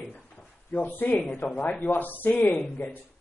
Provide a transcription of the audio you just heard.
You're seeing it, all right. You are seeing it.